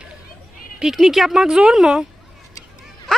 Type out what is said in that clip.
Piknik yapmak zor mu?